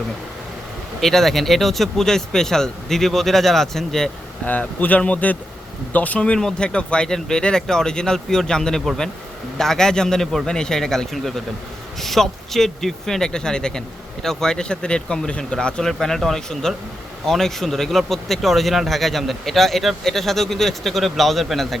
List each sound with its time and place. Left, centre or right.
1.0 s speech: centre
4.4 s speech: left; by 21.8 s centre